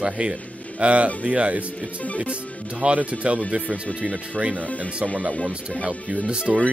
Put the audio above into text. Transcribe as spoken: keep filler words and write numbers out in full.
I hate it. Uh, yeah, it's, it's, it's harder to tell the difference between a trainer and someone that wants to help you in the story.